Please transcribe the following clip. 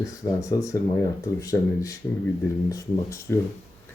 Finansal sermaye artırım işlemine ilişkin bir bildirimini sunmak istiyorum.